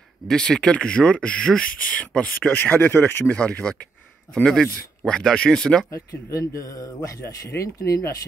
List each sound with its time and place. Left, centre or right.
0.3 s speech: centre
5.9 s a man's voice: left